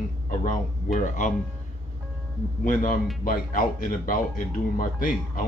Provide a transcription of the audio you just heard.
Around where when I'm like out and about and doing my thing. I